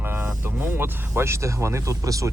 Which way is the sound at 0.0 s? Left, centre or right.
Right.